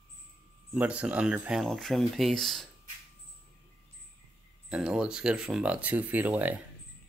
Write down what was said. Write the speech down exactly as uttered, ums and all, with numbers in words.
But it's an under panel trim piece, and it looks good from about two feet away.